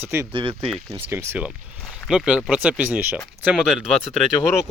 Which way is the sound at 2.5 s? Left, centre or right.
Right.